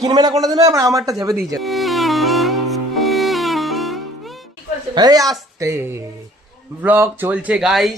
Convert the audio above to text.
কিনবে না কোনোদিনও, আবার আমারটা ঝেপে দিয়েছে। এই আস্তে ব্লগ চলছে গাইস।